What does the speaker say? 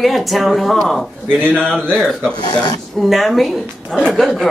Yeah, town hall. Been in and out of there a couple times. Not me. I'm a good girl.